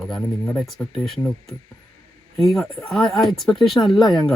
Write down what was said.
കാരണം നിങ്ങളുടെ എക്സ്പെക്റ്റേഷനൊത്ത് എനിക്ക് ആ എക്സ്പെക്റ്റേഷൻ അല്ല ഞാൻ.